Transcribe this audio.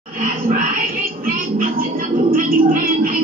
That's right.